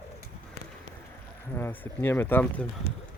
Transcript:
A, sypniemy tamtym.